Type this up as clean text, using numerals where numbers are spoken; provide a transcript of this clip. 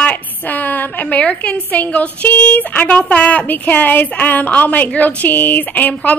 Some American Singles cheese. I got that because I'll make grilled cheese and probably.